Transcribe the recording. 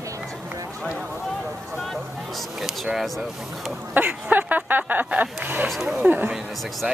Just get your ass up and go. Let's go. I mean, it's exciting.